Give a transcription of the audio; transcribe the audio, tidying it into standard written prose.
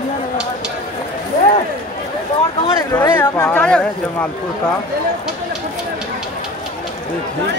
पहाड़ है जमालपुर का, देखिए।